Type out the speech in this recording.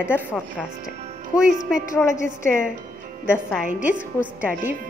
Weather forecast. Who is meteorologist? The scientist who study